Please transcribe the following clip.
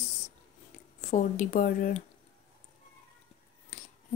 For the border.